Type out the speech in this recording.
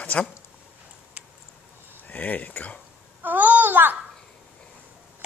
Want some? There you go.